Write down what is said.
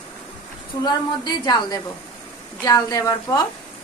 চুলার মধ্যে জাল দেব। জাল দেওয়ার পর।